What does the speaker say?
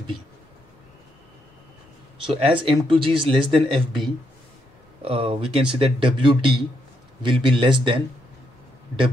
So as M2G is less than FB, we can see that WD will be less than